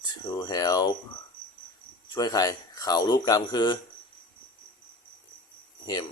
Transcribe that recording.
To help ช่วยใคร เขารูปกรรมคือ him.